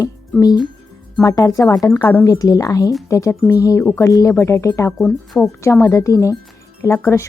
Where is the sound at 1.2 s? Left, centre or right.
Left.